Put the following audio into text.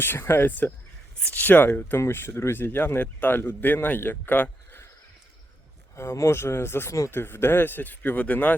Починається з чаю, тому що, друзі, я не та людина, яка може заснути в 10, в пів.